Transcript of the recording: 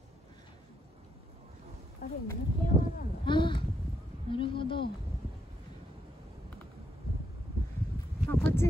あれ、猪木山なの。あ、なるほど。あ、こっち。